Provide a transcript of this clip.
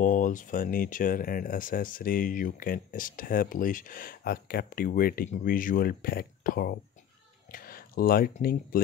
Walls, furniture, and accessories, you can establish a captivating visual backdrop. Lighting.